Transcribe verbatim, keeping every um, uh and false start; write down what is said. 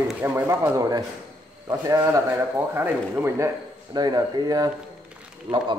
Em mới bóc ra rồi này. Nó sẽ đợt này nó có khá đầy đủ cho mình đấy. Đây là cái lọc ẩm.